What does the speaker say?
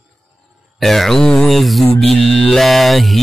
A'udzu billahi.